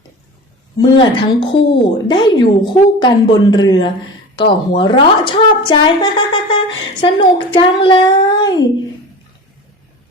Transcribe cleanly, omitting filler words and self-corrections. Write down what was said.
เมื่อทั้งคู่ได้อยู่คู่กันบนเรือ ก็หัวเราะชอบใจ สนุกจังเลย